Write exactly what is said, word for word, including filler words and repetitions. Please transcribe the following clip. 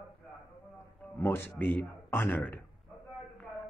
must be honored.